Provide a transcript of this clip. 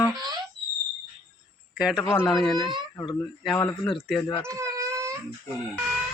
കേട്ടപ്പോൾ വന്നാണ് ഞാൻ അവിടുന്ന്. ഞാൻ വന്നപ്പോൾ നിർത്തി അവന്റെ വാർത്ത.